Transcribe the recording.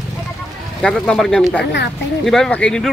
Catat nomornya minta. Ini Bapak pakai ini dulu.